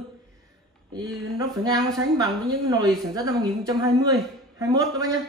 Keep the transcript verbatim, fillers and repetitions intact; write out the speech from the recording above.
Thì nó phải ngang nó sánh bằng với những nồi sản xuất năm hai nghìn không trăm hai mươi, hai mươi mốt các bác nhé.